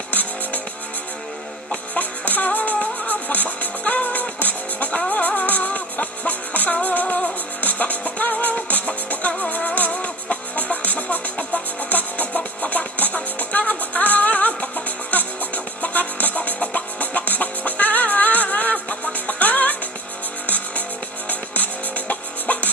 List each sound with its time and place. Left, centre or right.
0.1 s music: left
2.0 s music: left